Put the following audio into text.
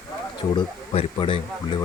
ചൂട് പരിപ്പടയും ഉള്ളി.